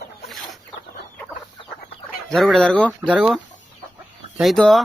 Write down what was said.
జరుగు బిడ్డ, జరుగు జరుగు చైతో.